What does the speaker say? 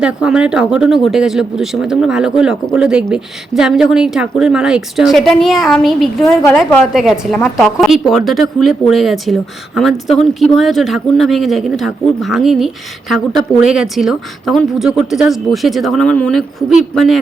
দেখো আমার একটা অঘটনও ঘটে গেছিলো পুজোর সময়, তোমরা ভালো করে লক্ষ্য করলে দেখবে যে আমি যখন এই ঠাকুরের মালা এক্সট্রা সেটা নিয়ে আমি বিগ্রহের গলায় পরাতে গেছিলাম, আর তখন এই পর্দাটা খুলে পড়ে গেছিলো। আমার তখন কী ভয় হচ্ছিল ঠাকুর না ভেঙে যায়, কিন্তু ঠাকুর ভাঙেনি, ঠাকুরটা পড়ে গেছিলো। তখন পুজো করতে জাস্ট বসেছে, তখন আমার মনে খুবই মানে।